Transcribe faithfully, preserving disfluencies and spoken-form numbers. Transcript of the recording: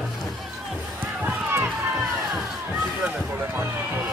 Si prende con le mani.